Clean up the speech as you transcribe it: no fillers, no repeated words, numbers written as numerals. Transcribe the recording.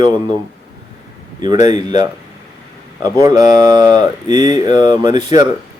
ഒന്നും ഇവിടെ ഇല്ല. അപ്പോൾ ഈ മനുഷ്യർ.